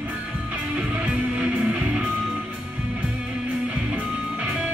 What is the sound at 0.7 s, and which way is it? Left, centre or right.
Music, right.